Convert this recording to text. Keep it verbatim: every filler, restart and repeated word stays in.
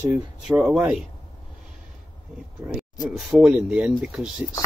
To throw it away. Yeah, great. I went with foil in the end because it's